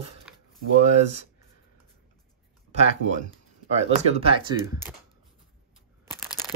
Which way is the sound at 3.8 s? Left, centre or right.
Centre.